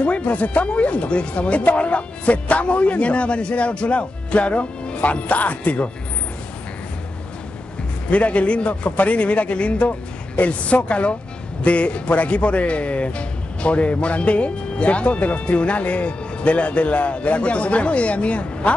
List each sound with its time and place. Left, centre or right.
0.0 s speech: left
8.1 s speech: left